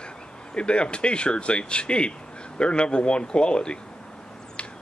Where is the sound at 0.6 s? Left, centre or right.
Left.